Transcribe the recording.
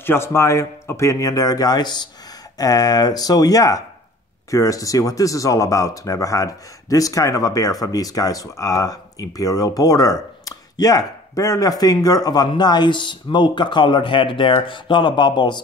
Just my opinion there, guys. So yeah, curious to see what this is all about. Never had this kind of a beer from these guys. Imperial Porter. Yeah, barely a finger of a nice mocha colored head there. A lot of bubbles.